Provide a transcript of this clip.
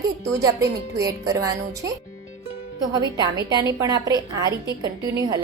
તો જ આપણે મીઠું એડ કરવાનું છે. તો હવે ટામેટાને પણ આપણે આ રીતે કન્ટિન્યુ.